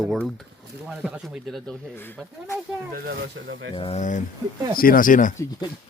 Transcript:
World. Hindi ko nga kasi may dala daw siya eh. Ba't Yan. Sino, sino?